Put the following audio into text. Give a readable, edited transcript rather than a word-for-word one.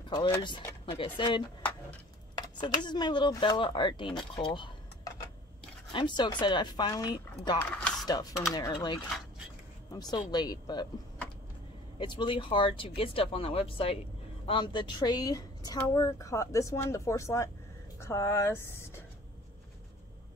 Colors, like I said. So this is my little Bella Art de Nicole. I'm so excited. I finally got stuff from there. Like, I'm so late, but it's really hard to get stuff on that website. The tray tower, this one, the 4 slot, cost